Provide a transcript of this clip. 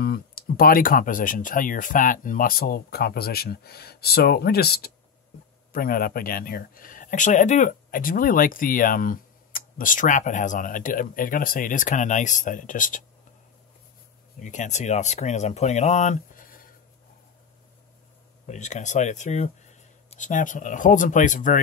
body composition, tell you your fat and muscle composition. So let me just bring that up again here. Actually, I do really like the strap it has on it. I gotta say, it is kind of nice that it just, you can't see it off screen as I'm putting it on, but you just kind of slide it through, snaps, it holds in place very